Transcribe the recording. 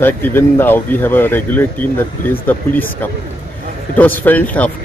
Fact, even now we have a regular team that plays the Police Cup. It was felt after.